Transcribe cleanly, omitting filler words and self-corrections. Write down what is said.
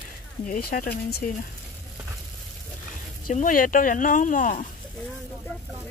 Nhớ sát rồi mình xin. Chỉ mua vậy đâu cho nó mà.